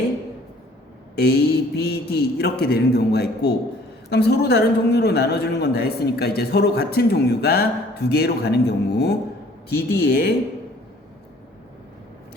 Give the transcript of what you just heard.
A, B, D 이렇게 되는 경우가 있고, 그럼 서로 다른 종류로 나눠주는 건 다 했으니까 이제 서로 같은 종류가 두 개로 가는 경우 DD에.